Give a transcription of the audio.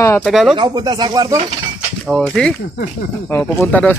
Tagalog? Ikaw punta sa kwarto? Oh, see? Oh, pupunta daw.